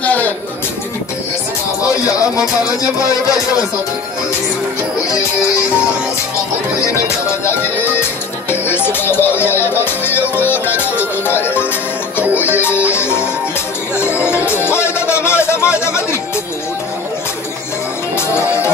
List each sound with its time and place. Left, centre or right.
0.0 s a sound: left
6.9 s music: left
14.1 s music: centre
14.4 s music: left
18.1 s music: left